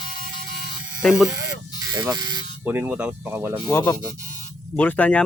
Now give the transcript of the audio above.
Tayo mo. Eh, Bap, kunin mo tapos pakawalan mo. Wa, Bap. Bulos na niya.